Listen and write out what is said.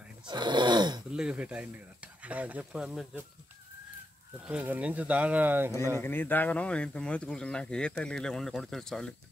ఫుల్గా పెట్ట ఆయన కదా. చెప్పు, మీరు చెప్పు చెప్పు. ఇంక నుంచి దాగా. నేను ఇక నీ దాగను, ఇంత మోతుకుంటే నాకు ఏ తల్లి ఉండకూడదు చాలు.